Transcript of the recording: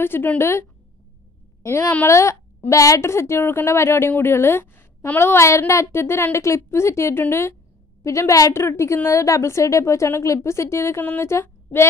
വെച്ചിട്ടുണ്ട്. ഇനി നമ്മൾ ബാറ്ററി സെറ്റ് ചെയ്ത് കൊടുക്കേണ്ട പരിപാടിയും കൂടിയുള്ളു. നമ്മൾ വയറിന്റെ അറ്റത്ത് രണ്ട് ക്ലിപ്പ് സെറ്റ് ചെയ്തിട്ടുണ്ട്. പിന്നെ ബാറ്ററി ഒട്ടിക്കുന്നത് double side tape വെച്ചാണ്. ക്ലിപ്പ് സെറ്റ് ചെയ്തേക്കണമെന്ന് വെച്ചാൽ.